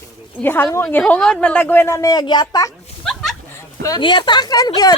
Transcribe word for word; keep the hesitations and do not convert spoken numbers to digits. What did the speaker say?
Gihango, gihungod man dagway na niya giatak. Giatakan gyud.